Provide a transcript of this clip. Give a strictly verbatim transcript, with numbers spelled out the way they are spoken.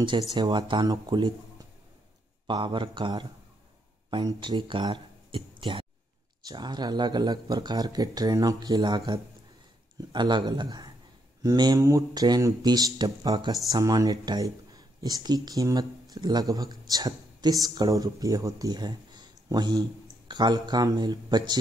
जैसे वातानुकूलित power car, pantry car इत्यादि। चार अलग अलग प्रकार के ट्रेनों की लागत अलग अलग है। मेमू ट्रेन बीस डब्बा का सामान्य टाइप, इसकी कीमत लगभग छत्तीस करोड़ रुपये होती है। वहीं कालका मेल पच्चीस।